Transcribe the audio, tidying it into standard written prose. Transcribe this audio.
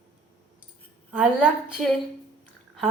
আর লাগছে।